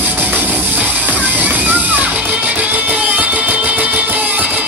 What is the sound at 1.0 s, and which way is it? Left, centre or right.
Music, right.